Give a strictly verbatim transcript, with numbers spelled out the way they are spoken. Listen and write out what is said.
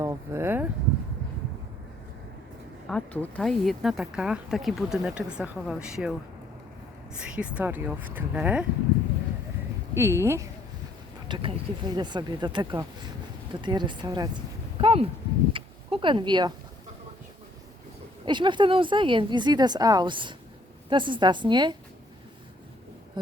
A tutaj jedna taka, taki budyneczek zachował się z historią w tle. I poczekajcie, wejdę sobie do tego, do tej restauracji. Komm, gucken wir. Ich möchte nur sehen, wie sieht das aus. Das ist das, nie?